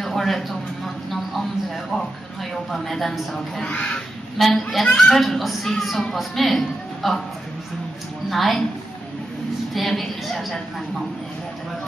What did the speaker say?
Ålreit om noen andre òg kunne ha jobba med den saken. Men jeg tør å si såpass mye at nei, det ville ikke ha skjedd med en mannlig leder.